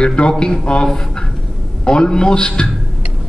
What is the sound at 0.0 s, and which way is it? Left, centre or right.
A man's voice, left.